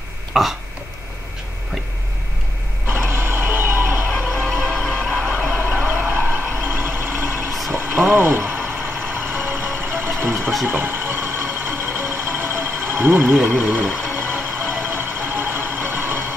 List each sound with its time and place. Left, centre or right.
0.3 s burping: centre
2.9 s reversing beeps: right
4.1 s music: centre
6.0 s vehicle: right
7.7 s mechanisms: right
8.6 s vehicle: right
10.2 s music: right
13.6 s speech: centre
14.3 s vehicle: right